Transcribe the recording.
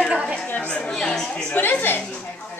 What is it?